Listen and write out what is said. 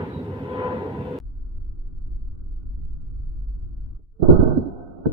(no speech)